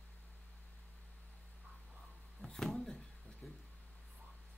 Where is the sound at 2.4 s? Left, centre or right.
Centre.